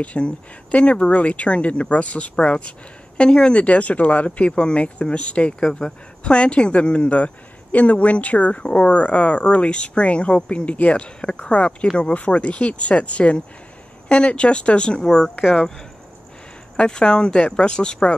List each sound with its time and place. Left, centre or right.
0.0 s speech: left
5.6 s speech: centre
15.0 s speech: centre
16.7 s speech: centre